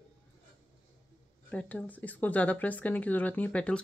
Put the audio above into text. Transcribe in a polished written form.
Petals, इसको ज़्यादा press करने की ज़रूरत नहीं है, पेटल्स।